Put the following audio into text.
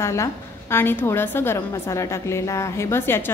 आणि थोडंसं गरम मसाला टाकलेला आहे. बस याच्या.